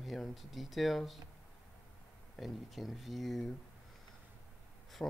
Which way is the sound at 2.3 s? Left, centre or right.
Centre.